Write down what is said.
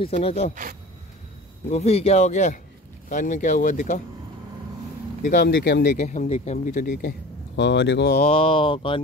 सुनो तो गोफी, क्या हो गया कान में, क्या हुआ? दिखा दिखा, हम देखें हम देखें हम देखें, हम भी तो देखें। और देखो, ओ कान।